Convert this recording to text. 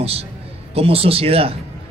Como sociedad.